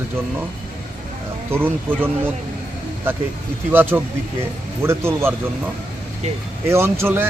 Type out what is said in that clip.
জন্য তরুণ প্রজন্ম তাকে ইতিবাচক দিকে গড়ে তোলবার জন্য এই অঞ্চলে।